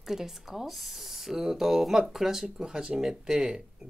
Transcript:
クですか？まあ、クラシック始めて、